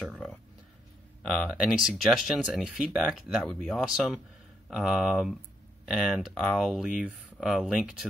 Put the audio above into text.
Any suggestions, any feedback, that would be awesome. And I'll leave a link to